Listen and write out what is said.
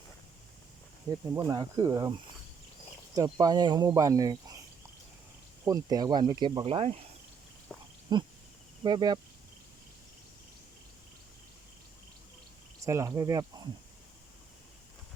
เห็ดนี่บ่น่าคือครับ แต่ป่าใหญ่ของหมู่บ้านนี่ คนแตกบ้านไปเก็บบักหลาย แวบๆ ใส่ล่ะ แวบๆ